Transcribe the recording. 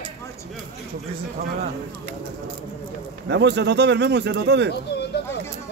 Çok iyisin kamera. Memo Sedat'a ver, Memo Sedat'a ver.